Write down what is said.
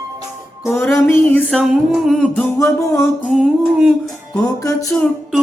కొరమీసం దువ్వబోకు కోక చుట్టూ.